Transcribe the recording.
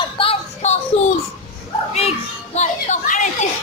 Bounce castles, big like stuff, and it's